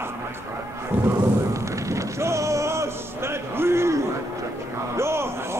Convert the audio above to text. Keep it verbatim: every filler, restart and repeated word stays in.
Show us that we, your